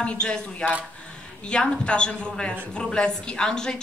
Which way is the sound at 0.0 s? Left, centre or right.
Centre.